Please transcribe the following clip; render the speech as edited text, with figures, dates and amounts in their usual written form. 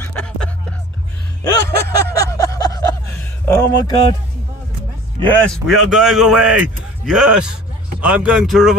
Oh my God. Yes, we are going away. Yes, I'm going to.